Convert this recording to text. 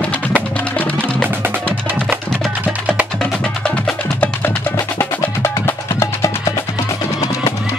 (no speech)